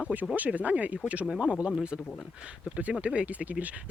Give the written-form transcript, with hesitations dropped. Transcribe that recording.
Хочу грошей, визнання і хочу, щоб моя мама була мною задоволена. Тобто ці мотиви якісь такі більш.